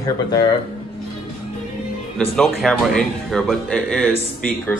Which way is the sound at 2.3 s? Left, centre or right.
Centre.